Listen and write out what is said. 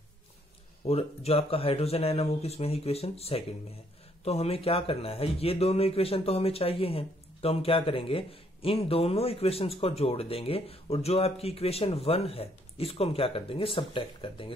और जो आपका हाइड्रोजन आयन है वो किसमें है, इक्वेशन सेकंड में है। तो हमें क्या करना है, ये दोनों इक्वेशन तो हमें चाहिए हैं, तो हम क्या करेंगे, इन दोनों इक्वेशंस को जोड़ देंगे और जो आपकी इक्वेशन 1 है इसको हम क्या कर देंगे, सब्ट्रैक्ट कर देंगे।